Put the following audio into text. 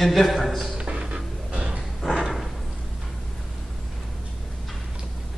Indifference.